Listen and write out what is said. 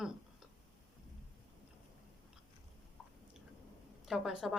แถวปลาซาบะ